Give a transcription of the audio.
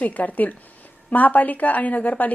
स्वीकारतील. महापालिका आणि नगरपालिका.